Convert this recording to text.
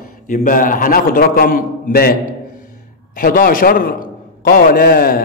يبقى هناخد رقم باء. 11 قال.